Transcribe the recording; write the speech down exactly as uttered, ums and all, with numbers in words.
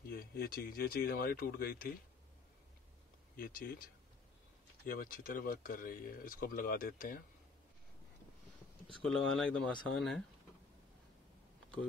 ये ये चीज़ ये चीज़ हमारी टूट गई थी, ये चीज़ ये अब अच्छी तरह वर्क कर रही है। इसको अब लगा देते हैं। इसको लगाना एकदम आसान है, कोई।